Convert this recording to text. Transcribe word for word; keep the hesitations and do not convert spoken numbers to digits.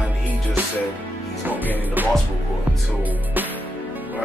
And he just said he's not getting in the basketball court until.